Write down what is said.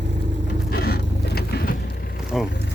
Oh.